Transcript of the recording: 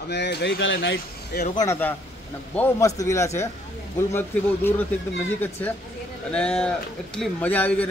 અમે ગઈકાલે નાઇટ એ રોકાણ હતા અને બહુ મસ્ત વિલા છે. ગુલમર્ગથી બહુ દૂર નથી, એકદમ નજીક જ છે અને એટલી મજા આવી ગઈ.